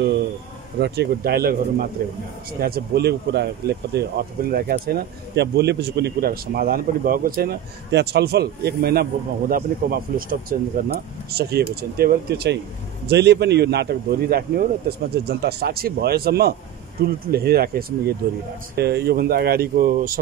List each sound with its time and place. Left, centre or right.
0.7 s speech: right